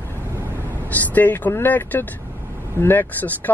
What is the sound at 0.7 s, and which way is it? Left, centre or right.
Speech, left.